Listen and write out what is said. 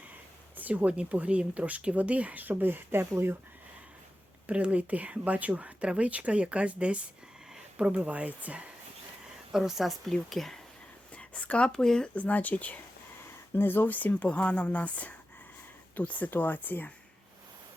Сьогодні погріємо трошки води, щоб теплою прилити. Бачу, травичка якась десь пробивається. Роса з плівки скапує, значить, не зовсім погана в нас тут ситуація.